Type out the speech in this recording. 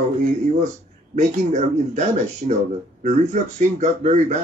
It was making damage. The reflux thing got very bad.